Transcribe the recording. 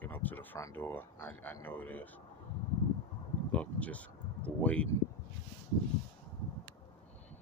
Up to the front door. I know it is. Look, just waiting.